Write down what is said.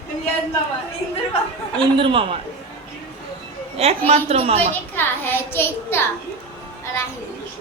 রিয়াজ মামা, ইন্দুর মামা। ইন্দুর মামা, একমাত্র মামা। হ্যাঁ, চৈতা রাহিল।